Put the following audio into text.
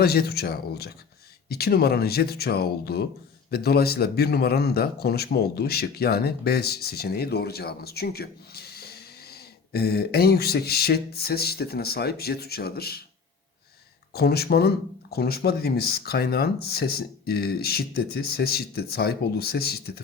Jet uçağı olacak. 2 numaranın jet uçağı olduğu ve dolayısıyla 1 numaranın da konuşma olduğu şık. Yani B seçeneği doğru cevabımız. Çünkü en yüksek ses şiddetine sahip jet uçağıdır. Konuşma dediğimiz kaynağın ses şiddeti, sahip olduğu ses şiddeti.